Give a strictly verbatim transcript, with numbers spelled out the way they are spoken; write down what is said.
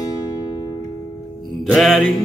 Daddy.